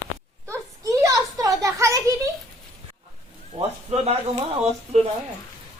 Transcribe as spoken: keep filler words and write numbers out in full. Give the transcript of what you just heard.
তোর কি অস্ত্র দেখা দেখিনি? অস্ত্র না গো মা, অস্ত্র না।